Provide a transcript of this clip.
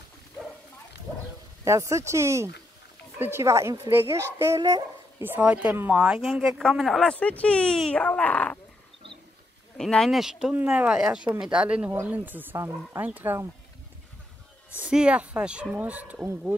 Ja, Suchi. Suchi war in Pflegestelle, ist heute Morgen gekommen. Hola, Suchi, hola. In einer Stunde war er schon mit allen Hunden zusammen. Ein Traum. Sehr verschmust und gut.